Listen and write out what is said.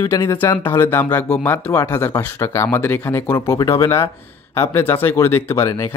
টিভিটা নিতে চান তাহলে দাম রাখবো মাত্র ৮,৫০০ টাকা। আমাদের এখানে কোনো প্রফিট হবে না, আপনি যাচাই করে দেখতে পারেন।